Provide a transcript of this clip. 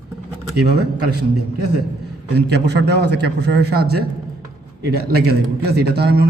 এইভাবে কালেকশন দিলাম, ঠিক আছে। এখন ক্যাপোসার দেওয়া আছে, ক্যাপোসারের সাহায্যে এটা লাগিয়ে দেবো, ঠিক আছে। এটা তো আর আমি।